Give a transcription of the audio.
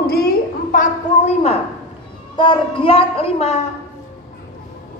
Undi 45, tergiat 5.